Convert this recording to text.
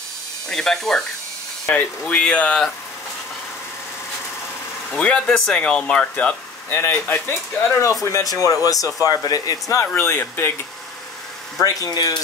We're going to get back to work. All right, we got this thing all marked up, and I think, I don't know if we mentioned what it was so far, but it's not really a big breaking news.